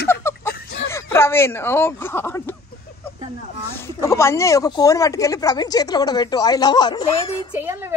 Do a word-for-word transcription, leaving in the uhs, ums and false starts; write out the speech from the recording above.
Praveen, oh God. ఒక పని చేయి, ఒక కోన్ పట్టుకెళ్ళి ప్రవీణ్ చేతిలో కూడా పెట్టు, I love Arun. లేదు, చేయాలి.